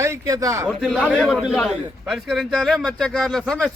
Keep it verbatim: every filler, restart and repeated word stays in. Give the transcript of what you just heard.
ఐక్యత. వర్ధిల్లాలి, వర్ధిల్లాలి. పరిష్కరించాలి మత్స్యకారుల సమస్య.